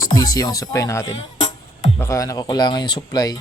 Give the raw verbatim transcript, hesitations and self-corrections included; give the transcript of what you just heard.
D C yung supply natin. Baka nakukulangan yung supply.